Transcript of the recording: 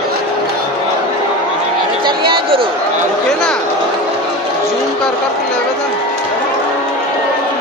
चलिए गुरु। रुके ना, जूम कर कर के लेवे।